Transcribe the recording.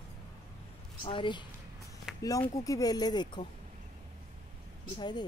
और लौंकू की बेलें देखो, दिखाई दे।